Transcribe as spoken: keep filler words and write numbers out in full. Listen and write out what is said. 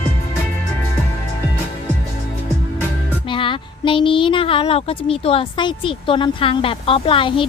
ไหมคะในนี้นะคะเราก็จะมีตัว Sygic ตัวนำทางแบบออฟไลน์ให้